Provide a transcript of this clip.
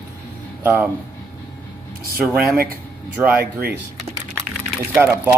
Ceramic dry grease. It's got a ball.